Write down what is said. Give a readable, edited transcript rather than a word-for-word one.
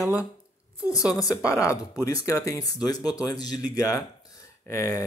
Ela funciona separado, por isso que ela tem esses dois botões de ligar.